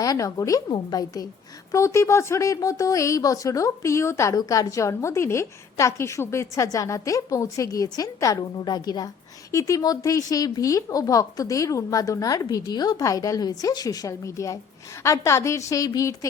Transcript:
মায়ানগরী মুম্বাইতে। প্রতি বছরের মতো এই বছরও প্রিয় তারকার জন্মদিনে তাকে শুভেচ্ছা জানাতে পৌঁছে গিয়েছেন তার অনুরাগীরা। ইতিমধ্যেই সেই ভিড় ও ভক্তদের উন্মাদনার ভিডিও ভাইরাল হয়েছে সোশ্যাল মিডিয়ায়। আর তাদের সেই ভিড় থেকে।